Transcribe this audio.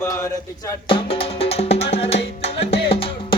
భారతి చట్టం మన రైతులకే.